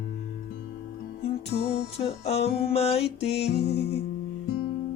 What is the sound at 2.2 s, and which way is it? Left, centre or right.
Music, left.